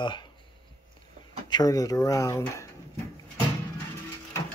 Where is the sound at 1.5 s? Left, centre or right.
Centre.